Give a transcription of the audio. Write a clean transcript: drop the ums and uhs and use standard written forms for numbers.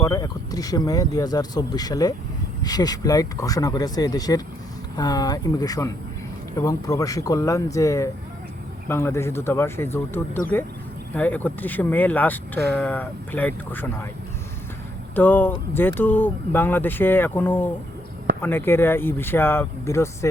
পর 31শে মে 2024 সালে শেষ ফ্লাইট ঘোষণা করেছে এদেশের ইমিগ্রেশন এবং প্রবাসী কল্যাণ যে বাংলাদেশের দূতাবাস, এই যৌথ উদ্যোগে 31শে মে লাস্ট ফ্লাইট ঘোষণা হয়। তো যেহেতু বাংলাদেশে এখনও অনেকের ই ভিসা বেরোচ্ছে।